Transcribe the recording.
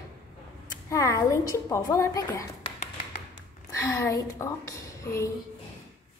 Ah, leite em pó, vou lá pegar. Ai, ok.